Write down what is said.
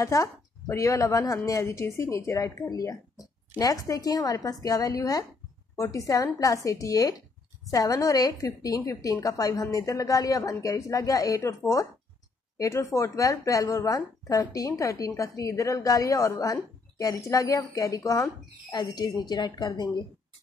था और ये वाला 1 हमने as it is ही नीचे राइट कर लिया। नेक्स्ट देखिए हमारे पास क्या वैल्यू है, 47 प्लस 88, 7 और 8 15, 15 का 5 हमने इधर लगा लिया, 1 कैरी चला गया, 8 और 4, 8 और 4 12, 12 और 1 13, 13 का 3 इधर लगा लिया और 1 कैरी चला गया। कैरी को हम as it is नीचे राइट कर देंगे।